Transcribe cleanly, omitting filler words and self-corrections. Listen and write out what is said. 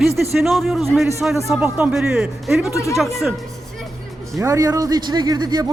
Biz de seni arıyoruz Melisa'yla sabahtan beri. Elimi tutacaksın. Yer yarıldı, içine girdi diye.